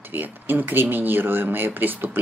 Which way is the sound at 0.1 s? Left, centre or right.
Right.